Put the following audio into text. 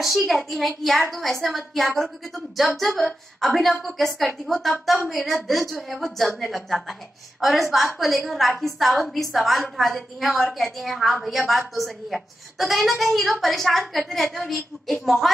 अर्शी कहती हैं कि यार तुम ऐसा मत किया करो, क्योंकि तुम जब जब अभिनव को किस करती हो तब तब मेरा दिल जो है वो जलने लग जाता है। और इस बात को लेकर राखी सावंत भी सवाल उठा देती हैं और कहती हैं हाँ भैया बात तो सही है। तो कहीं ना कहीं ये लोग परेशान करते रहते हैं और एक माहौल।